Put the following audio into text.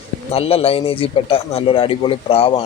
നല്ല ലൈനേജിൽപ്പെട്ട നല്ലൊരു അടിപൊളി പ്രാവാണ്.